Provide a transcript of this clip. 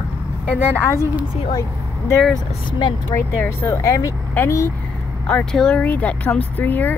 And then as you can see, like, there's cement right there. So any artillery that comes through here,